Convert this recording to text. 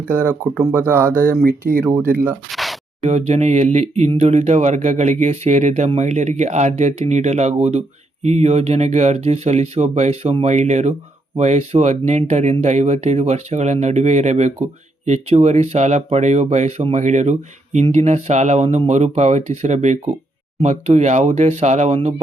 ಅಂಗವಿಕಲರ ಕುಟುಂಬದ ಆದಾಯ ಮಿತಿ ಇರುವುದಿಲ್ಲ. ಯೋಜನೆಯಲ್ಲಿ ಹಿಂದುಳಿದ ವರ್ಗಗಳಿಗೆ ಸೇರಿದ ಮಹಿಳೆಯರಿಗೆ ಆದ್ಯತೆ ನೀಡಲಾಗುವುದು. ಈ ಯೋಜನೆಗೆ ಅರ್ಜಿ ಸಲ್ಲಿಸಲು ಬಯಸುವ ಮಹಿಳೆಯರು ವಯಸ್ಸು 18ರಿಂದ 55 ವರ್ಷಗಳ ನಡುವೆ ಇರಬೇಕು. ಹೆಚ್ಚುವರಿ ಸಾಲ ಪಡೆಯಲು ಬಯಸುವ ಮಹಿಳೆಯರು ಹಿಂದಿನ ಸಾಲವನ್ನು ಮರುಪಾವತಿಸಿರಬೇಕು ಮತ್ತು ಯಾವುದೇ ಸಾಲವನ್ನು.